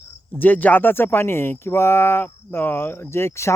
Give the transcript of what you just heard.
जे जादाचं पाणी आहे किंवा जे क्षार.